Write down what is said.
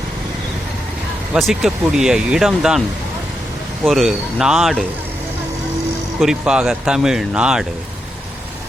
வசிக்கக்கூடிய இடம்தான் ஒரு நாடு, குறிப்பாக தமிழ்நாடு.